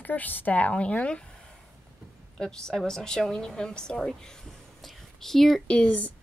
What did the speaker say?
Stallion. Oops, I wasn't showing you him, sorry. Here is